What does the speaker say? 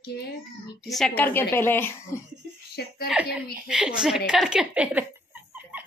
शक्कर के पेले. शक्कर के मीठे. शक्कर के पेले.